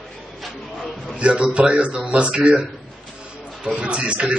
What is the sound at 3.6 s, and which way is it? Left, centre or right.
Speech, centre.